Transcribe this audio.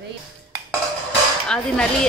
ಆದಿನಲ್ಲಿ.